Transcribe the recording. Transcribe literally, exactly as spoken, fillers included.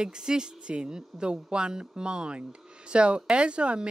Exists in the one mind. So as I